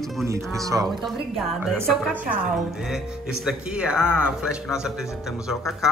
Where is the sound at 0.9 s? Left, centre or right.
Centre.